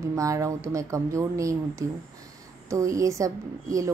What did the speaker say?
बीमार रहूँ तो मैं कमज़ोर नहीं होती हूँ। तो ये सब ये लोग।